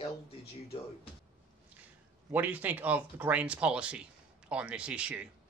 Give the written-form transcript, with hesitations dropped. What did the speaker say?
Hell did you do? What do you think of Greens policy on this issue?